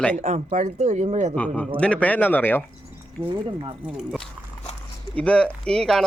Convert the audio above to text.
അല്ലേ? ആ, പഴുത്ത് കഴിയുമ്പോഴേ അത് കൊഴിഞ്ഞു പോകും. ഇതിന്റെ പേരെന്നാന്നറിയോ? പേര് മറന്നുപോയി. ഇത് ഈ കാണുന്ന.